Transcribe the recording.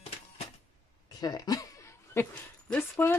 Okay. This one